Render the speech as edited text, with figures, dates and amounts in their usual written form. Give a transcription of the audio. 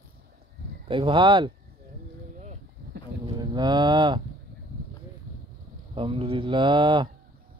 Kaifa hal? Alhamdulillah. Alhamdulillah.